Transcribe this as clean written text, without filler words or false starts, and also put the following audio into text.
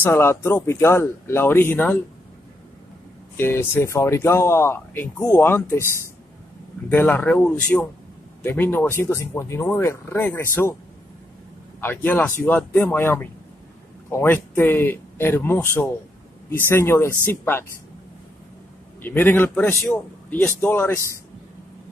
La tropical, la original, que se fabricaba en Cuba antes de la revolución de 1959, regresó aquí a la ciudad de Miami con este hermoso diseño de Zipax. Y miren el precio, $10.